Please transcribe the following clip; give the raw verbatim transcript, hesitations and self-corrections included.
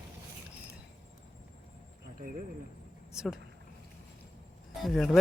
सोड.